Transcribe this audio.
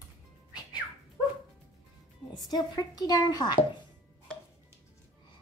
It's still pretty darn hot.